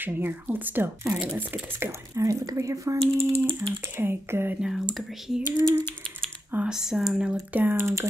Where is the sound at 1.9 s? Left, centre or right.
Right.